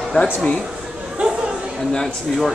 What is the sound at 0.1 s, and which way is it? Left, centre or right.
Speech, centre.